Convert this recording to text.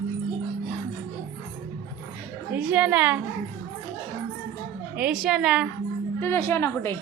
ए शोना, ए शोना, तुझा शोना कुठे?